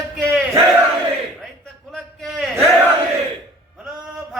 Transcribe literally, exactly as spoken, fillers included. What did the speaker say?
ರೈತ ಕುಲಕ್ಕೆ. ಬಲೋ.